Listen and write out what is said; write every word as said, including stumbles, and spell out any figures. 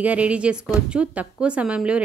Ready చేసుకోవచ్చు, తక్కువ సమయంలో.